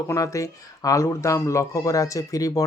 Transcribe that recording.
নেত্রকোনাতে আলুর দাম লক্ষ্য করা আছে ফ্রি।